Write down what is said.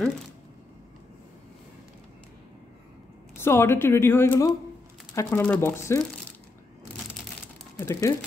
So অর্ডারটি ready হয়ে গেল। এখন আমরা বক্সে এটাকে।